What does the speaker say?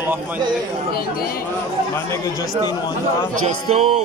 Off my neck. My nigga Justine Wanda. Justo.